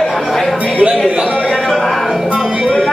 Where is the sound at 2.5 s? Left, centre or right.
Right.